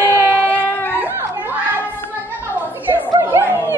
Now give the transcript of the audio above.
She's forgetting.